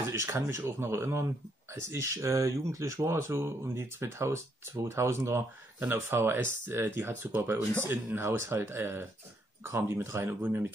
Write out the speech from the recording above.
Also ich kann mich auch noch erinnern, als ich jugendlich war, so um die 2000, 2000er, dann auf VHS, die hat sogar bei uns in den Haushalt, kam die mit rein, obwohl wir mit